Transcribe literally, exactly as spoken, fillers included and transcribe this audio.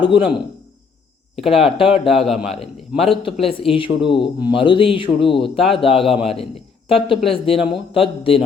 మరుగుణము ఇక్కడ ట డాగా మారింది. మరుత్ ప్లస్ ఈశుడు మరుదీశుడు, త దాగా మారింది. తత్తు ప్లస్ దినము తద్దినము.